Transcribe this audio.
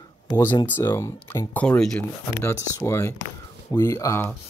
Wasn't encouraging, and that is why we are.